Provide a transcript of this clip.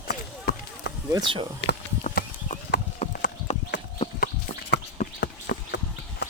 Goed zo.